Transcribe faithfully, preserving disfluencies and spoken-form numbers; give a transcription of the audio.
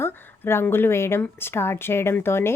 రంగులు వేయడం స్టార్ట్ చేయడంతోనే.